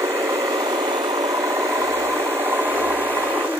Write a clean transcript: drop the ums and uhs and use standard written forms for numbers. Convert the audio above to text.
(no speech)